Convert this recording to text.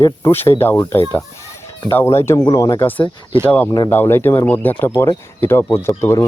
2 সেই ডাউলটা, এটা ডাউল আইটেমগুলো অনেক আছে, এটাও আপনার ডাউল আইটেমের মধ্যে একটা পড়ে, এটাও পর্যাপ্ত পরিমাণ।